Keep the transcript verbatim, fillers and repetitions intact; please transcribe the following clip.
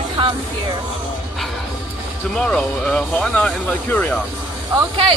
Come here. Tomorrow, uh, Horna and Valkyria. Okay.